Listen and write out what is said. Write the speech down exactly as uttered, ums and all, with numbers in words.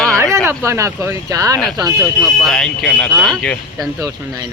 అదేనబ్బా, నాకు చాలా సంతోషం అబ్బా. Thank you అన్న, thank you. సంతోషం నాయన.